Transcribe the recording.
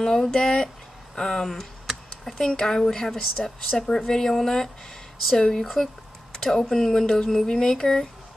Download that. I think I would have a separate video on that. So you click to open Windows Movie Maker.